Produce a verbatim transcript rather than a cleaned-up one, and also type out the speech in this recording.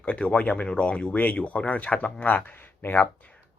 ก็ถือว่ายังเป็นรองยูเว่อยู่ค่อนข้างชัดมากๆนะครับ